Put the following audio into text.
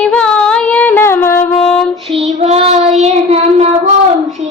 சிவாய நம ஓம். சிவாய நம ஓம்.